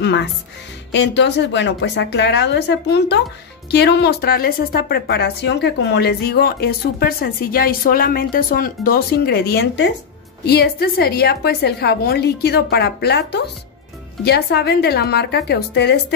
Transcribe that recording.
más. Entonces, bueno, pues aclarado ese punto, quiero mostrarles esta preparación que, como les digo, es súper sencilla y solamente son dos ingredientes. Y este sería pues el jabón líquido para platos. Ya saben de la marca que ustedes